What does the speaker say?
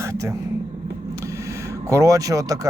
Коротше, отака.